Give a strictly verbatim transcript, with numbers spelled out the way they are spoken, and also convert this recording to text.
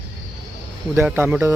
उद्या टोमॅटो.